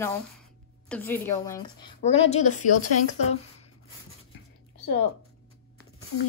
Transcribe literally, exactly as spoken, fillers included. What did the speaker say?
Know, the video length. We're gonna do the fuel tank though. So we